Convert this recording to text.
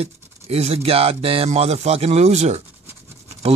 is a goddamn motherfucking loser.